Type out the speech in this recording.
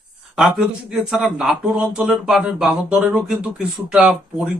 আর প্রিয় দর্শক, এছাড়া নাটোর অঞ্চলের পাটের বাজার দরেরও কিন্তু কিছুটা